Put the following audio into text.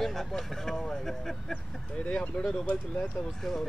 Oh my God. नहीं, हम लोग नो बॉल चिल्लाया तब उसके।